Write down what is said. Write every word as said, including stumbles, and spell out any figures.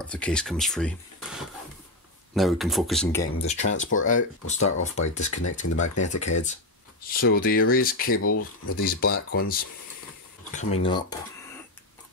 The case comes free. Now we can focus on getting this transport out. We'll start off by disconnecting the magnetic heads. So the erase cable, are these black ones, coming up.